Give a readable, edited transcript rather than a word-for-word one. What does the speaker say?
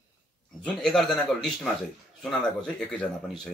जुन 11 जनाको लिस्टमा चाहिँ सोनादाको चाहिँ एकैजना पनि छैन।